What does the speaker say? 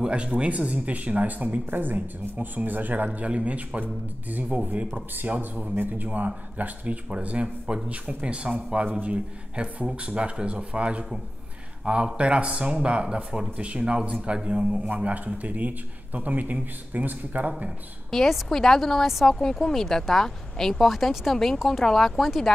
As doenças intestinais estão bem presentes. Um consumo exagerado de alimentos pode desenvolver, propiciar o desenvolvimento de uma gastrite, por exemplo, pode descompensar um quadro de refluxo gastroesofágico, a alteração da flora intestinal desencadeando uma gastroenterite. Então também temos que ficar atentos. E esse cuidado não é só com comida, tá? É importante também controlar a quantidade